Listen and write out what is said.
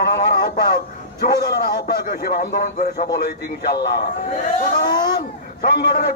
আমার আহ্বায়ক, যুবদলের আহ্বায়ক হিসেবে আন্দোলন করে সফল হয়েছি ইনশাল্লাহ। সুতরাং সংগঠনের।